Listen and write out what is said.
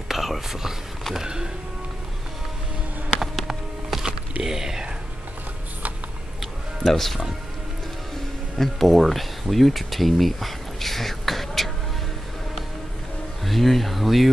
Powerful. Yeah. That was fun. I'm bored. Will you entertain me? Will you?